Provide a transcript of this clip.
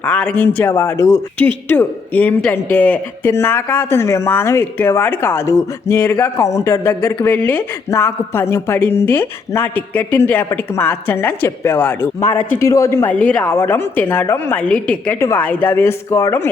ఆరగించేవాడు. Twist ఏమిటంటే తిన్నాక అతను విమానం ఎక్కేవాడు కాదు. నేరుగా కౌంటర్ దగ్గరికి వెళ్ళి నాకు పని పడింది, నా టిక్కెట్ని రేపటికి మార్చండి అని చెప్పేవాడు. మరుసటి రోజు మళ్ళీ రావడం, తినడం, మళ్ళీ టికెట్ వాయిదా వేసుకోవడం.